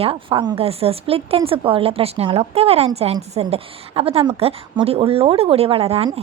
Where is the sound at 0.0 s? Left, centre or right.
Right.